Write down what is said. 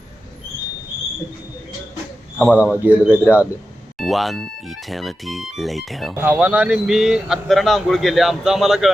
थांबा थांबा, गेलं काहीतरी आलं. One eternity later. भावाना आणि मी अत्तरानं आंघोळ केले. आमचं आम्हाला.